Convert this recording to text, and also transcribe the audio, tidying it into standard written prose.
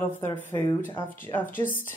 Love their food. I've just